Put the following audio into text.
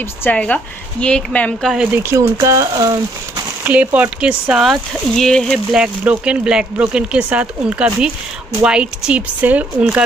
जाएगा। ये एक मैम का है, देखिए उनका क्ले पॉट के साथ ये है black broken, black broken के साथ उनका भी वाइट चिप्स है, उनका।